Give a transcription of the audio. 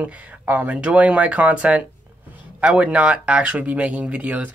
enjoying my content, I would not actually be making videos.